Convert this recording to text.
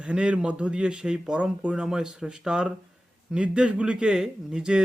ধ্যানের মধ্য দিয়ে সেই পরম করুণাময় স্রষ্টার নির্দেশগুলিকে নিজের।